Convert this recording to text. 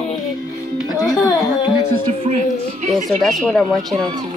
A day at the park connects us to friends. Yeah, so that's what I'm watching on TV.